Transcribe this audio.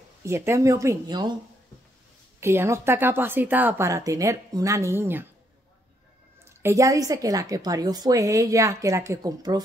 Y esta es mi opinión, que ella no está capacitada para tener una niña. Ella dice que la que parió fue ella, que la que compró.